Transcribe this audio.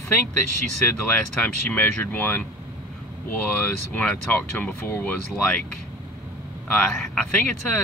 Think that she said the last time she measured one was, when I talked to him before, was like, I think it's a